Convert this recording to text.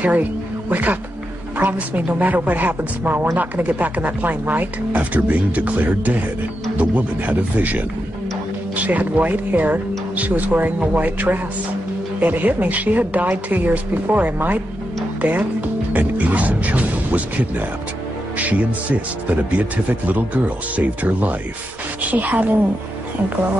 Terry, wake up. Promise me no matter what happens tomorrow, we're not going to get back in that plane, right? After being declared dead, the woman had a vision. She had white hair. She was wearing a white dress. It hit me. She had died 2 years before. Am I dead? An innocent child was kidnapped. She insists that a beatific little girl saved her life. She had a glow.